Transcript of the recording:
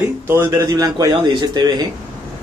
Todo es verde y blanco allá donde dice TVG.